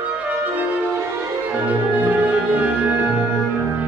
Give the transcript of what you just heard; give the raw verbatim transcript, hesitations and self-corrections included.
(no speech)